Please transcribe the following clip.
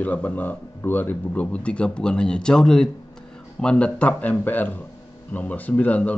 2023 bukan hanya jauh dari mandat TAP MPR nomor 9 tahun.